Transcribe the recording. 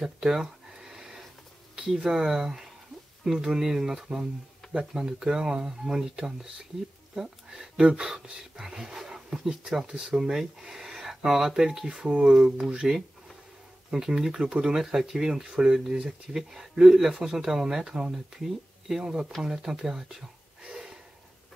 Capteur qui va nous donner notre battement de cœur, un moniteur de sleep, pardon, moniteur de sommeil. Alors, on rappelle qu'il faut bouger. Donc il me dit que le podomètre est activé, donc il faut le désactiver. La fonction thermomètre, alors on appuie et on va prendre la température.